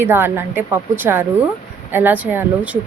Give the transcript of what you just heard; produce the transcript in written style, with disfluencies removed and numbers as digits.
దాల్ అంటే పప్పుచారు ఎలా చేయాలో.